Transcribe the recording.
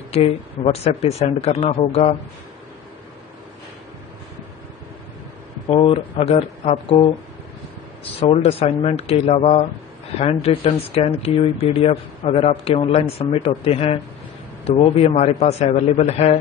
के व्हाट्सएप पे सेंड करना होगा। और अगर आपको सोल्ड असाइनमेंट के अलावा hand written scan की हुई पीडीएफ अगर आपके ऑनलाइन सबमिट होते हैं तो वो भी हमारे पास अवेलेबल है।